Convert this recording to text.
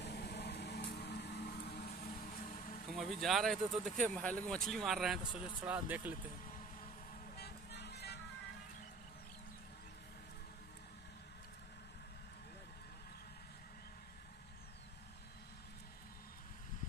हम अभी जा रहे थे तो देखिए भाई लोग मछली मार रहे हैं, तो सोचे थोड़ा देख लेते हैं।